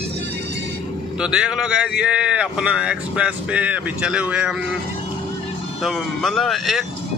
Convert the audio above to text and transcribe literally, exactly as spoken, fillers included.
तो देख लो गाइस, ये अपना एक्सप्रेस पे अभी चले हुए हैं हम। तो मतलब एक।